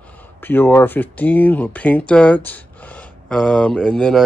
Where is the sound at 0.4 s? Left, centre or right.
Centre.